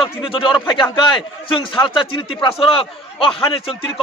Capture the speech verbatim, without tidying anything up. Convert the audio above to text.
Tini jodi oro phaikha hingkai chwng salsa chini Tiprasarok o hani chwng tini.